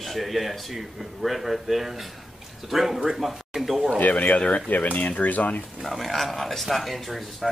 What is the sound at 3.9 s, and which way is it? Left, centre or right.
Speech, left.